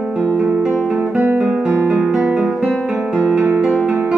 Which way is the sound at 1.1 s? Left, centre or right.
Right.